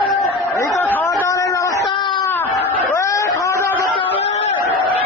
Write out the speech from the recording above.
এই তো খাওয়া দাওয়ার ব্যবস্থা, খাওয়া দাওয়া করতে হবে।